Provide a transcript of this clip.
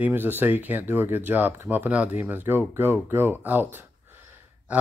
Demons that say you can't do a good job. Come up and out, demons. Go, go, go. Out.